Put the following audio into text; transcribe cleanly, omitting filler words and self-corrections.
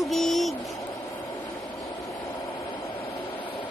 Tubig.